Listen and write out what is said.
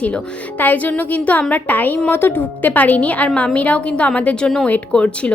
তাই জন্য কিন্তু আমরা টাইম মতো ঢুকতে পারিনি, আর মামিরাও কিন্তু আমাদের জন্য ওয়েট করছিল।